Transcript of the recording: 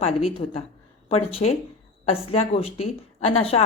पालवीत होता. पण छे, असल्या गोष्टी अन अशा.